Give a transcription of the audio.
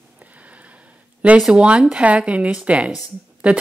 There's one tag in this dance. The